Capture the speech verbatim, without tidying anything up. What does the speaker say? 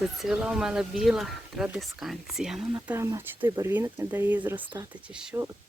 Зацвіла у мене біла традисканція. Ну, напевно, чи той барвінок не дає їй зростати, чи що.